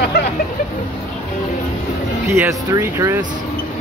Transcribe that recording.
PS3, Chris.